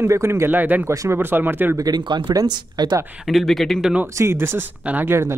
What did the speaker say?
ಬೇಕು ನಿಮಗೆಲ್ಲ ಇದೆ. And question paper solve ಮಾಡ್ತೀವಿ, will be getting confidence, ಆಯಿತಾ? And will be getting to know. See, this is ನಾನು ಆಗಲೇ ಹೇಳಿದ್ನಲ್ಲ.